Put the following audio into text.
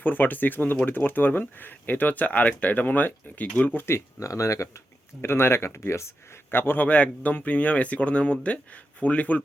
46 পর্যন্ত বডিতে পড়তে পারবেন। এটা হচ্ছে আরেকটা, এটা মনে হয় কি গোল কুর্তি না নাইরা কাট? এটা নাইরা কাট ভিউয়ার্স। কাপড় হবে একদম প্রিমিয়াম এসি কটনের মধ্যে, ফুললি ফুল।